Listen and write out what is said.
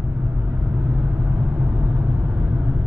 (no speech)